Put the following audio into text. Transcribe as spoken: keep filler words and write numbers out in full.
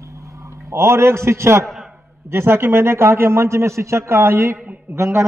और एक शिक्षक, जैसा कि मैंने कहा कि मंच में शिक्षक का ही गंगा।